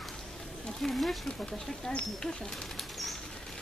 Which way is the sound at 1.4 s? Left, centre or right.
Centre.